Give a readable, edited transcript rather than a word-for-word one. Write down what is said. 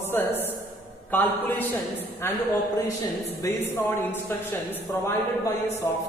Process calculations and operations based on instructions provided by a software.